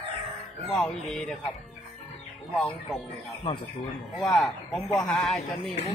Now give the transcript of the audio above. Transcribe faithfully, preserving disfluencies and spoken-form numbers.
ผมว่าอีดีนะครับ ผมว่าตรงเลยครับ นอนสตูน เพราะว่าผมบ่หาไอ้จอนนี่ผม